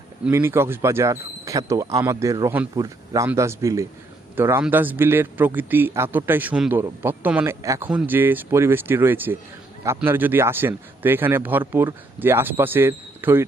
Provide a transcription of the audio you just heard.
Mini Cox's Bazar খ্যাত আমাদের রহনপুর রামদাস বিলে। তো রামদাস বিলের প্রকৃতি এতটাই সুন্দর, বর্তমানে এখন যে পরিবেশটি রয়েছে, আপনারা যদি আসেন তো এখানে ভরপুর যে আশপাশের।